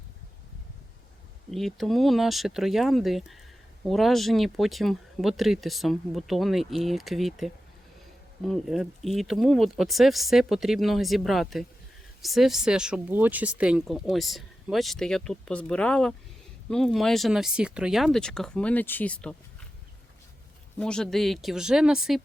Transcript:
І тому наші троянди уражені потім ботритисом, бутони і квіти. І тому оце все потрібно зібрати. Все-все, щоб було чистенько. Ось, бачите, я тут позбирала. Ну, майже на всіх трояндочках в мене чисто. Може, деякі вже насипали.